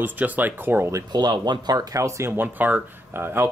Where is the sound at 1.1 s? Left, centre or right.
Right.